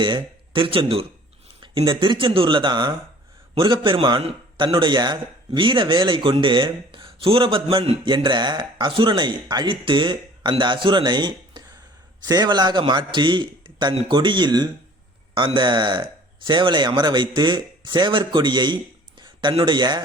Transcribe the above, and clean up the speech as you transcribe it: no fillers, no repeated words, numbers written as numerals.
திருச்செந்தூர். இந்த திருச்செந்தூரில் தான் முருகப்பெருமான் தன்னுடைய வீர வேலை கொண்டு சூரபத்மன் என்ற அசுரனை அழித்து அந்த அசுரனை சேவலாக மாற்றி தன் கொடியில் அந்த சேவலை அமர வைத்து சேவற்கொடியை தன்னுடைய